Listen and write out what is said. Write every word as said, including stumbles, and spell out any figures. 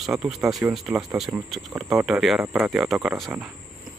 Satu stasiun setelah stasiun Mojokerto dari arah barat ya, atau ke arah sana.